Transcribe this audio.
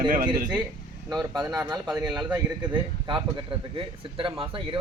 வந்துருச்சு. இன்னும் ஒரு 16 நாள் 17 நாள் தான் இருக்குது காப்பு கட்டுறதுக்கு. சித்திரை மாதம்.